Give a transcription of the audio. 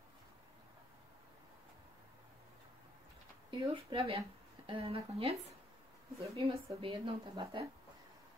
I już prawie na koniec zrobimy sobie jedną tabatę.